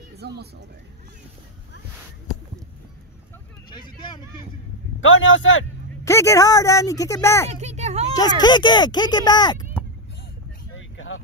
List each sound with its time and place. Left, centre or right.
0.2 s speech: right
5.0 s a man's voice: left
6.0 s speech: centre
7.4 s a child's voice: right
8.1 s speech: centre
10.7 s a sound: left